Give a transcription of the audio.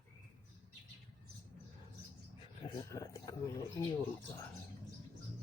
Saka natin kung may naiwan pa.